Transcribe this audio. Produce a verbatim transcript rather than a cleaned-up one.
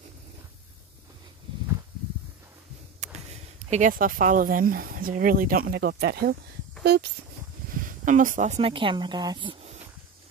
I guess I'll follow them, as I really don't want to go up that hill. Oops. Almost lost my camera, guys.